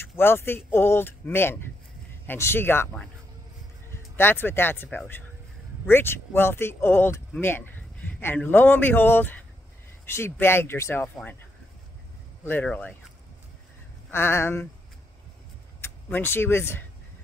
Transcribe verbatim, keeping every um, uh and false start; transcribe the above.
Wealthy old men. And she got one. That's what that's about. Rich, wealthy old men. And lo and behold, she bagged herself one. Literally. Um, when she was